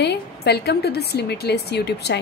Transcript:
Welcome to this Limitless YouTube channel.